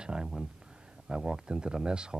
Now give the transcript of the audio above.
Time when I walked into the mess hall.